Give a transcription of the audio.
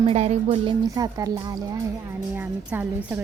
मी direct बोलले, मी सातारला आले आहे आणि आम्ही चाललो आहे सगळे.